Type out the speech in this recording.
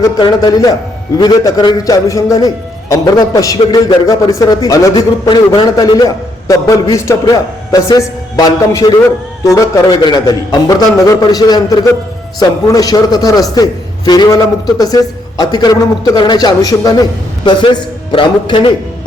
करण्यात आलेल्या विविध तक्रारीच्या अनुषंगाने अंबरनाथ पश्चिमेकडील दर्गा परिसरातील अनधिकृतपणे उभारण्यात आलेल्या तब्बल 20 टपऱ्या तसेच बांधकाम शेडवर तोडक कारवाई करण्यात आली. अंबरनाथ नगर परिषदेअंतर्गत संपूर्ण शहर तथा रस्ते फेरीवाला मुक्त तसेच अतिक्रमण मुक्त करण्याच्या अनुषंगाने तसेच प्रामुख्याने.